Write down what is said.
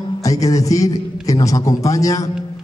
Hay que decir que nos acompaña.